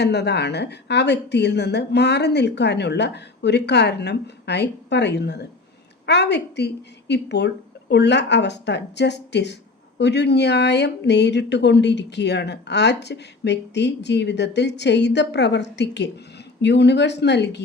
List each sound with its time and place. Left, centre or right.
0.0 s speech: left